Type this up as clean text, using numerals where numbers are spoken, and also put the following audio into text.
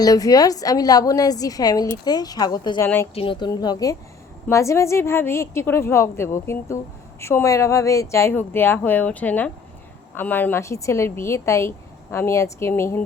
Hello viewers, আমি লাবণ্য SG ফ্যামিলিতে স্বাগত জানাই একটি নতুন ভ্লগে। মাঝে মাঝেই ভাবি একটি করে ভ্লগ দেবো, কিন্তু সময়ের অভাবে যাই হোক দেয়া হয়ে ওঠে না। আমার মাসির ছেলের বিয়ে, তাই আমি আজকে মেহেন্দি।